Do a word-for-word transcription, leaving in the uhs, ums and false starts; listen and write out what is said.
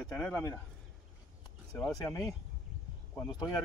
Detenerla, mira. Se va hacia mí. Cuando estoy arriba.